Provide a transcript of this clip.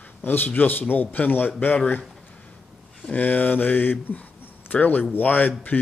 Now, this is just an old penlight battery and a fairly wide